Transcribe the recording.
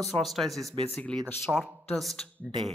Solstice is basically the shortest day.